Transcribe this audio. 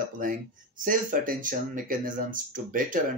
Applying self-attention mechanisms to better.